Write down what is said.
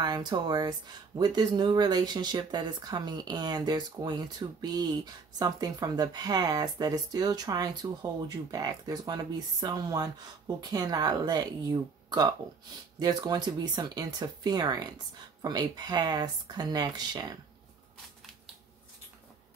Taurus, with this new relationship that is coming in, there's going to be something from the past that is still trying to hold you back. There's going to be someone who cannot let you go. There's going to be some interference from a past connection.